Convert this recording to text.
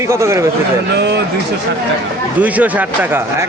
কত করে বেচতেছেন? 260 টাকা। 260 টাকা।